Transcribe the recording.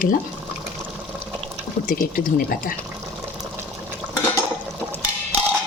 দিলাম উপর থেকে একটু ধনে পাতা।